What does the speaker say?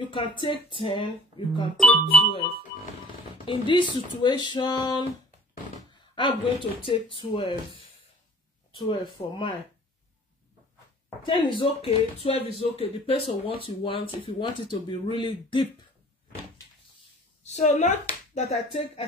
You can take 10, you can take 12. In this situation, I'm going to take 12. 12 for mine. 10 is okay, 12 is okay. Depends on what you want. If you want it to be really deep. So now that I